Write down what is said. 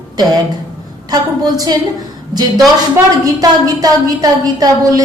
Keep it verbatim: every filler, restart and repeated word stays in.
ত্যাগ। ঠাকুর বলছেন যে দশবার গীতা গীতা গীতা গীতা বলে।